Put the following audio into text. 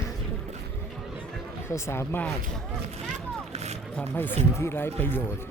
เขาสามารถ ทำให้สิ่งที่ไร้ประโยชน์